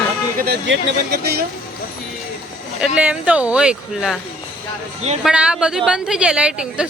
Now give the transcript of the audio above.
કદાચ ગેટ ને બંધ કરી દઈએ. એટલે એમ તો હોય ખુલ્લા, પણ આ બધું બંધ થઈ જાય લાઇટિંગ તો.